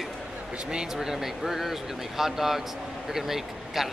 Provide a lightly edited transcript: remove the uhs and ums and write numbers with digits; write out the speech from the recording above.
Which means we're gonna make burgers, we're gonna make hot dogs, we're gonna make.